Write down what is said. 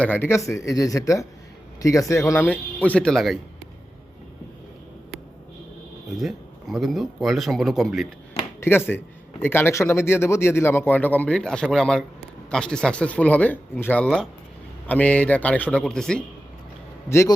দেখায়, ঠিক আছে? এই যে সেটটা ঠিক আছে, এখন আমি ওই সেটটা লাগাই। ওই যে আমার কিন্তু কয়েলটা সম্পূর্ণ কমপ্লিট, ঠিক আছে? এই কানেকশনটা আমি দিয়ে দেবো, দিয়ে দিলে আমার কয়েলটা কমপ্লিট। আশা করি আমার কাজটি সাকসেসফুল হবে ইনশাআল্লাহ। আমি এটা কানেকশনটা করতেছি। যে।